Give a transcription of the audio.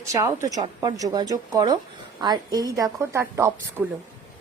চাও তো চটপট যোগাযোগ করো। আর এই দেখো তার টপসগুলো।